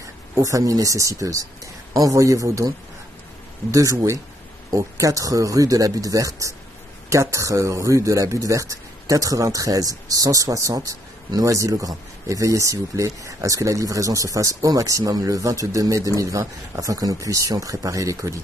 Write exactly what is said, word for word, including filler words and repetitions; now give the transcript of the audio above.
Aux familles nécessiteuses. Envoyez vos dons de jouets aux quatre rue de la Butte Verte, quatre rue de la Butte Verte, quatre-vingt-treize cent soixante Noisy-le-Grand. Et veillez s'il vous plaît à ce que la livraison se fasse au maximum le vingt-deux mai deux mille vingt afin que nous puissions préparer les colis.